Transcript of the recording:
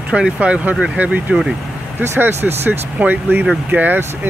2500 heavy duty. This has the 6-liter gas